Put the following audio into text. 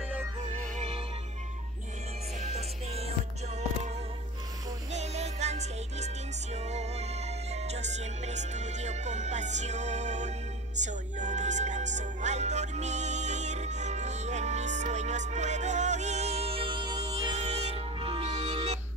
Mil insectos veo yo, con elegancia y distinción. Yo siempre estudio con pasión, solo descanso al dormir y en mis sueños puedo oír. Mil.